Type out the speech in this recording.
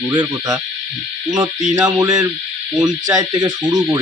দূরের কথা, কোনো তৃণমূলের পঞ্চায়েত থেকে শুরু করে।